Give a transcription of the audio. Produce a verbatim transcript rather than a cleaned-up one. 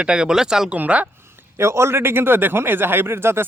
এটাকে বলে চাল কুমড়া। অলরেডি কিন্তু দেখুন, এই যে হাইব্রিড জাতের।